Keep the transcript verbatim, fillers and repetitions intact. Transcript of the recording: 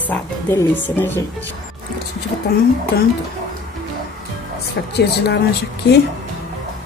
Delícia, né, gente? Agora a gente vai tá montando as fatias de laranja aqui.